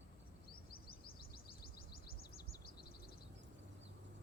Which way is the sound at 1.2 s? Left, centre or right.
Left.